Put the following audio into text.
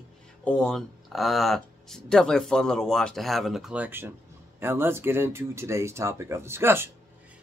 On. It's definitely a fun little watch to have in the collection. Now let's get into today's topic of discussion.